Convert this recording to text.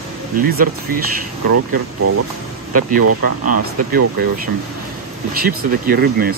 Lizard fish, croaker, pollock, тапиока. А, с тапиокой, в общем. И чипсы такие рыбные.